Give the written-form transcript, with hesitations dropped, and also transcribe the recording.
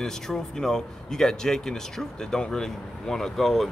It's truth, you know, you got Jake and his truth that don't really want to go.